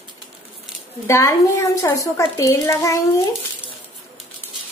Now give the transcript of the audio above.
दाल में हम सरसों का तेल लगाएंगे।